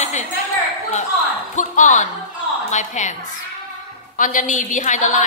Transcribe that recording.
Remember, put on. Put on my pants. On your knee behind the line.